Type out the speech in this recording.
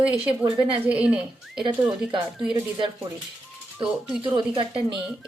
এসে বলবে না যে এই নে, এটা তোর অধিকার, তুই এটা ডিজার্ভ করিস, তো তুই তোর অধিকারটা নে।